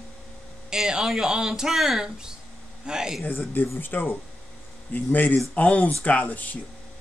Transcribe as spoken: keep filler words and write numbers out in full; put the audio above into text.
and on your own terms, hey. That's a different story. He made his own scholarship.